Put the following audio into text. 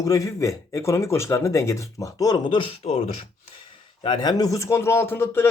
Demografik ve ekonomik koşullarını dengede tutma. Doğru mudur? Doğrudur. Yani hem nüfusu kontrol altında tutacak.